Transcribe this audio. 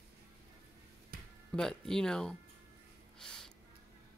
But, you know,